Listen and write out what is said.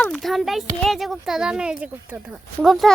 ধন পাইছি, এই যে গুপ্তধন, এই যে গুপ্তধন, গুপ্ত।